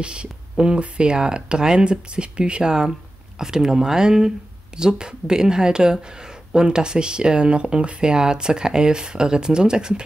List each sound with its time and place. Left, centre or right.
0.0 s speech: right